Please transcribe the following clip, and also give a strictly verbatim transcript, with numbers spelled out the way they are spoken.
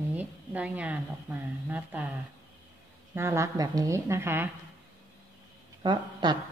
นี้ได้งานออกมาหน้าตา น่ารักแบบนี้นะคะ ก็ตัด